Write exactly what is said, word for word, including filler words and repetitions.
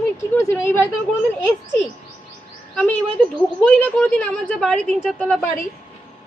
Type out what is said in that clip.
আমি কী করেছিলাম? এই বাড়িতে আমি কোনোদিন এসছি? আমি এই বাড়িতে ঢুকবোই না কোনোদিন। আমার যা বাড়ি, তিন চারতলা বাড়ি।